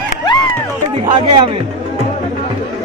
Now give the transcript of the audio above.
दिखा के हमें।